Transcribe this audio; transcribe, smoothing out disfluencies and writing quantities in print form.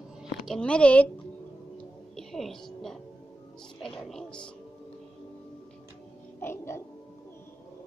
I can made it. Here's the spiderlings. I don't.